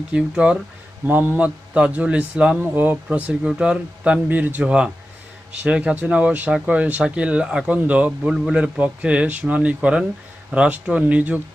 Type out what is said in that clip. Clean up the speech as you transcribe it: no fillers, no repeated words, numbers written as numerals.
Prosecutor Mohammad Tajul Islam ও prosecutor Tanvir Zoha. Sheikh Hasina ও শাকিল আকন্দ বুলবুলের পক্ষে শুনানি করেন রাষ্ট্র নিযুক্ত।